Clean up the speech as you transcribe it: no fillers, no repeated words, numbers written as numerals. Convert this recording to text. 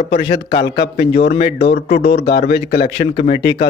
परिषद कालका पिंजौर में door to door garbage collection committee का